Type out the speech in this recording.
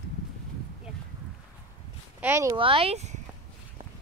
Yeah. Anyways.